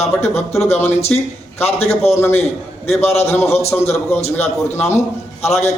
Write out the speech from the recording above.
కాబట్టి భక్తులు గమనించి కార్తీక పౌర్ణమి దీపారాధన మహోత్సవం జరుపుకోవాల్సిందిగా కోరుతున్నాము. అలాగే.